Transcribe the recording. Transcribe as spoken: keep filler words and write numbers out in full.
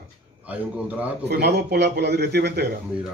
Hay un contrato firmado por la, por la directiva entera. Mira.